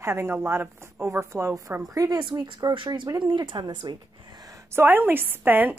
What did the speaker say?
having a lot of overflow from previous week's groceries. We didn't need a ton this week. So I only spent